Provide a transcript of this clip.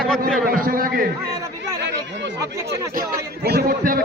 করতে হবে না। দর্শক আগে বসে পড়তে হবে।